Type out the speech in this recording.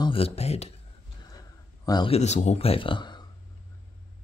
Oh, there's a bed. Wow, look at this wallpaper.